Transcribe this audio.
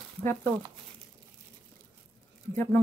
Sarap to. Sarap ng